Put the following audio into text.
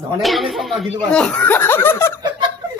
ধনে ধনে সব মাখিয়ে দেবো।